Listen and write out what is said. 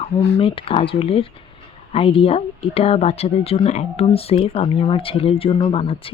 Homemade কাজলের idea. এটা বাচ্চাদের জন্য একদম সেফ। আমি আমার ছেলের জন্য বানাচ্ছি।